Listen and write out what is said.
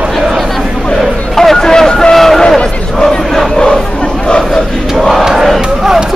Ați aseară! Români am fost cu toți odinioară.